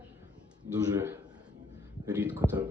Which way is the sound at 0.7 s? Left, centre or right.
Centre.